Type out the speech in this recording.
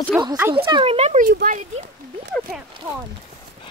Let's go. I think I remember you by the beaver pond.